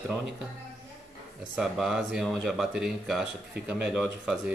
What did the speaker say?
Eletrônica. Essa base é onde a bateria encaixa, que fica melhor de fazer.